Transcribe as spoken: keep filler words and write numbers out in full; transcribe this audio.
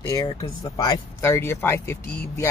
There because it's a five thirty or five fifty V.